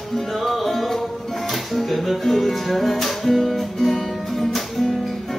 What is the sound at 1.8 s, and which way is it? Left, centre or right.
Music, centre.